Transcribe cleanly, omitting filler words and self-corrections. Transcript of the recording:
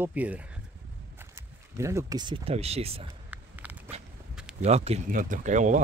Piedra. Mirá lo que es esta belleza. Cuidado que no nos caigamos.